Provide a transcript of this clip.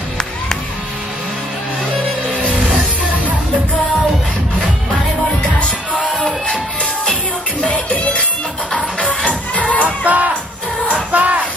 사랑한다고 말해버릴까 싶어. 이렇게 매일 가슴 아파 아파. 아빠! 아빠!